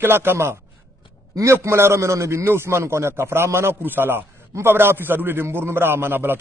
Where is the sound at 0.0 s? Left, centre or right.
Right.